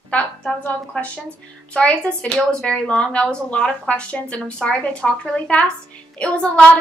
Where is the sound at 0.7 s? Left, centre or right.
Centre.